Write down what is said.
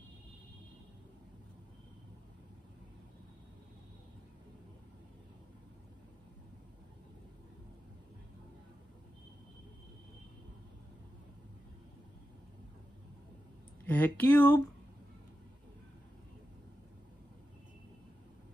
यह है क्यूब।